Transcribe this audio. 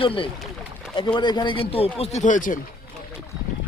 জন্যে একেবারে এখানে কিন্তু উপস্থিত হয়েছেন।